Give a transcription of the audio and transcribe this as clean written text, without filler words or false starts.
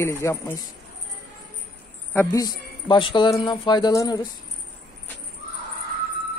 Değiliz, yapmayız. Ha, biz başkalarından faydalanırız.